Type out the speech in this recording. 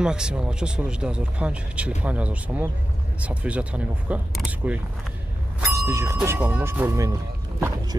Максима, бачо, соли 2005, 45 000 сомон, 100% тонировка, дискои стижи худаш, балонош болмени.